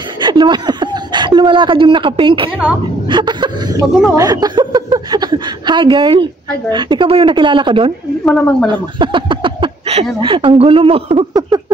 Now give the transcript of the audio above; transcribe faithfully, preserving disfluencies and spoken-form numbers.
Luma- lumalakad yung naka-pink. Ayun oh. Magulo oh. Hi, girl. Hi, girl. Ikaw ba yung nakilala ka doon? Malamang malamang. Ayan oh. Ang gulo mo.